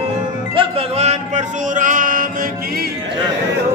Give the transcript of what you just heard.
बोल भगवान परशुराम की।